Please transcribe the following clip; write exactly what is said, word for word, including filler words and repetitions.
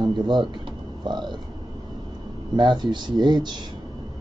Good luck. Five. Matthew C H.